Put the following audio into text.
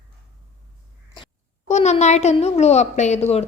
അപ്പോൾ നന്നായിട്ടൊന്ന് glue apply ചെയ്ത് കൊടുത്തു.